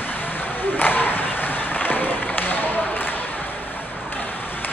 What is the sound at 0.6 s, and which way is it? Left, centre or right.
Run, left.